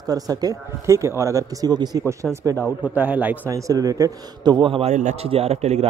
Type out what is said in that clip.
कर सके, ठीक है। और अगर किसी को किसी क्वेश्चंस पे डाउट होता है लाइफ साइंस से रिलेटेड तो वो हमारे लक्ष्य JRF Telegram.